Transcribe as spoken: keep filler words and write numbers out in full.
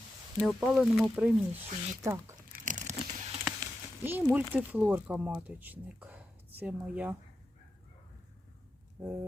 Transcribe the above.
В неопаленому приміщенні. Так. І мультифлорка маточник. Це моя.